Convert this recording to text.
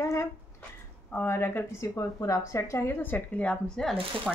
है। और अगर किसी को पूरा सेट चाहिए तो सेट के लिए आप मुझसे अलग से।